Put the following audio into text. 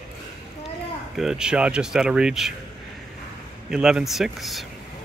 Good shot, just out of reach. 11-6.